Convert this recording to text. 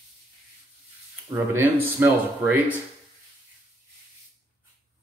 Rub it in, smells great.